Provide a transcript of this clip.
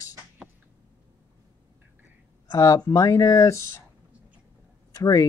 Minus 3.